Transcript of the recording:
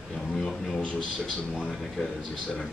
You know, Mules was 6-1. I think, as I said, I